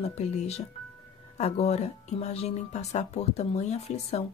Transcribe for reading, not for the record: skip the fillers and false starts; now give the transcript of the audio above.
Na peleja. Agora, imaginem passar por tamanha aflição.